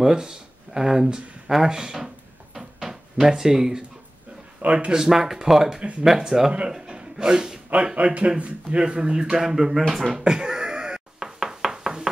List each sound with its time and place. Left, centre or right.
0.0 s a sound: centre
4.7 s speech: centre
5.8 s a man's voice: right
6.0 s a man's voice: centre
7.7 s a man's voice: right; by 10.1 s centre
10.1 s a sound: centre
11.1 s knock: centre